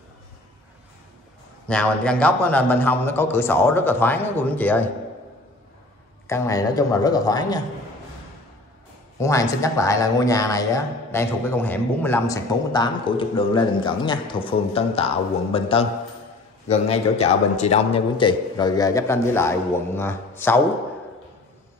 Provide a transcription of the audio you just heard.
Nhà mình căn góc đó, nên bên hông nó có cửa sổ rất là thoáng đó cô chú anh chị ơi. Căn này nói chung là rất là thoáng nha. Nguyễn Hoàng xin nhắc lại là ngôi nhà này á, đang thuộc cái con hẻm 45/48 của trục đường Lê Đình Cẩn nha, thuộc phường Tân Tạo, quận Bình Tân, gần ngay chỗ chợ Bình Trị Đông nha quý anh chị. Rồi giáp ranh với lại quận 6.